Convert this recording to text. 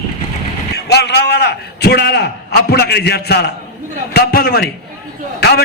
వాళ్ళు రావాలా, చూడాలా, అప్పుడు అక్కడికి చేర్చాలా, తప్పదు మరి. కాబట్టి.